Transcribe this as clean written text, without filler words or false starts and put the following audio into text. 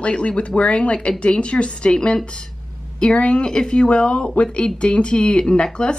Lately with wearing like a daintier statement earring, if you will, with a dainty necklace.